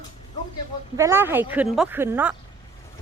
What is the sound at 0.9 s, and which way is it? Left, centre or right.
Speech, centre.